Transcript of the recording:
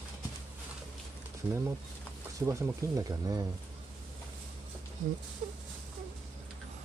爪もくちばしも切んなきゃね。うん。